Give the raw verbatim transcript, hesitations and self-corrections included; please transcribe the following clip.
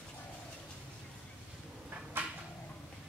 (no speech)